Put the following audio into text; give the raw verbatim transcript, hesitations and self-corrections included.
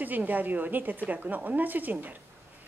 人であるように、哲学の女主人である。